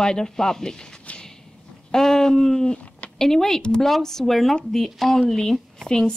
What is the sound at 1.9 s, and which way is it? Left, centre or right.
Speech, centre.